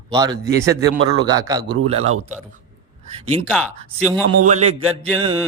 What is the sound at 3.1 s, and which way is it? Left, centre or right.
Speech, centre.